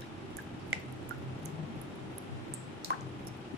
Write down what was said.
(no speech)